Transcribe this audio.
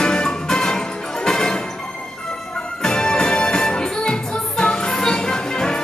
Here's a little song to sing.